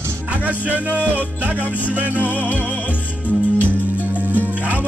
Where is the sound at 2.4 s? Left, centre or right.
Left.